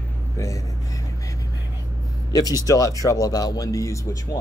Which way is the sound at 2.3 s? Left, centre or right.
Centre.